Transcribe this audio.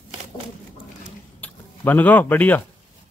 बन गो बढ़िया।